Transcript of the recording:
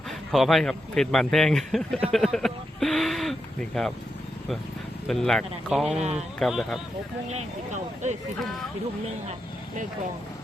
ขออภัยครับเพชรบานแพง นี่ครับ เป็นหลักของกับนะครับ 6 โมงแรงสี่เก้าเอ้ย4 ทุ่ม 4 ทุ่ม 1ค่ะเลิกกอง